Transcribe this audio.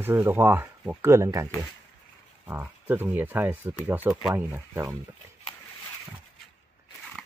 是的话，我个人感觉，这种野菜是比较受欢迎的，在我们本地。